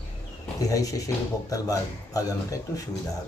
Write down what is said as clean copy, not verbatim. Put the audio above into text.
তিহাই শেষে রূপক তাল বাজানোটা একটু সুবিধা হবে।